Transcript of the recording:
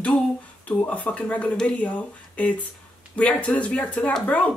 Do a fucking regular video. It's react to this, react to that, bro.